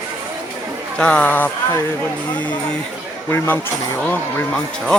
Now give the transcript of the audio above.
자, 8번이 물망초네요. 물망초.